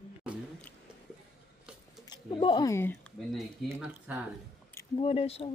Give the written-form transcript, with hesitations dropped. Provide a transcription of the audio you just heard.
Bộ này. Bên này kia massage này. Vô đây sao?